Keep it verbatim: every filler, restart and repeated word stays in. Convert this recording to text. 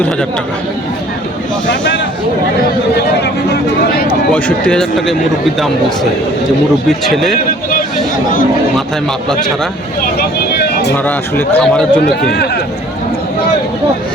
হাজার টাকা, পঁয়ষট্টি হাজার টাকায় মুরব্বির দাম বলছে। যে মুরব্বির ছেলে মাথায় মাপলা ছাড়া, ওনারা আসলে খামারের জন্য কিনে।